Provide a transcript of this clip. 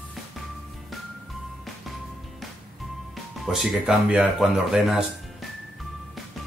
Pues sí que cambia cuando ordenas.